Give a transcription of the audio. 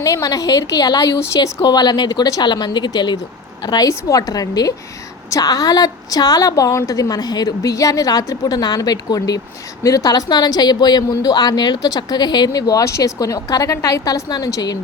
మన హెయిర్కి ఎలా యూస్ చేసుకోవాలనేది కూడా చాలామందికి తెలీదు. రైస్ వాటర్ అండి, చాలా చాలా బాగుంటుంది మన హెయిర్. బియ్యాన్ని రాత్రిపూట నానబెట్టుకోండి. మీరు తలస్నానం చేయబోయే ముందు ఆ నీళ్ళతో చక్కగా హెయిర్ని వాష్ చేసుకొని ఒక అరగంట ఆగి తలస్నానం చేయండి.